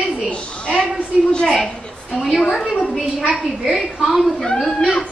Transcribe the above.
Busy every single day. And when you're working with the bees, you have to be very calm with your movements.